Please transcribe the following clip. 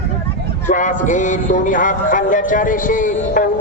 श्वास घेत दोन्ही हात खांद्याच्या रेषेत.